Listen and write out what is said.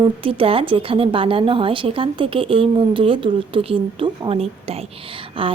মূর্তিটা যেখানে বানানো হয় সেখান থেকে এই মন্দিরের দূরত্ব কিন্তু অনেকটাই। আর